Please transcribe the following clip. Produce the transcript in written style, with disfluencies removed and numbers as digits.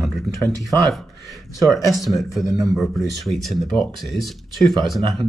125. So our estimate for the number of blue sweets in the box is 2,900.